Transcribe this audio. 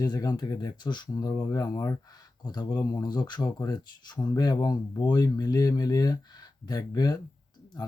যেখান থেকে দেখছো সুন্দরভাবে আমার কথাগুলো মনোযোগ সহকারে শুনবে এবং বই মিলিয়ে মিলিয়ে দেখবে। আর।